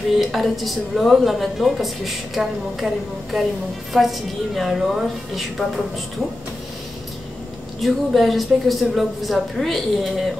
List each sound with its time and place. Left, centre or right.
0.2 s a woman's voice: centre
7.8 s a woman's voice: centre